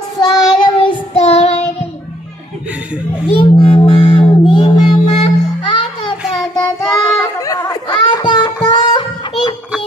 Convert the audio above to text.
Di mama, di mama, a ta ta ta ta, a ta ta.